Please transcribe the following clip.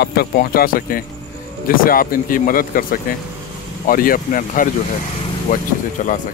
आप तक पहुंचा सकें, जिससे आप इनकी मदद कर सकें और ये अपने घर जो है वो अच्छे से चला सकें।